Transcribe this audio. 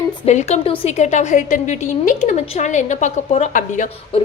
Welcome to Secret of Health and Beauty. இன்றைக்கி நம்ம channel என்ன பார்க்க போகிறோம் அப்படின்னா, ஒரு